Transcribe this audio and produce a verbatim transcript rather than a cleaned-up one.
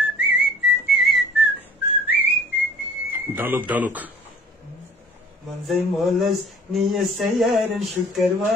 ڈلُک ڈلُک۔ منزے مولس نِیَس سیارن شُکر۔